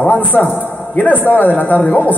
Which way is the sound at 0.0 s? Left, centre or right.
Left.